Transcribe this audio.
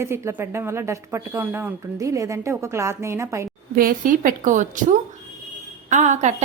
ఇట్లా పెట్టడం వల్ల డస్ట్ పట్టకుండా ఉంటుంది. లేదంటే ఒక క్లాత్ని అయినా పైన వేసి పెట్టుకోవచ్చు. ఆ కట్ట.